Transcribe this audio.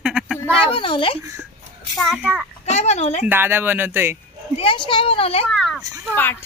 काय बनवलंय? काय बनवलंय? दादा बनवतोय. दियांश, काय बनवलंय? पाठ.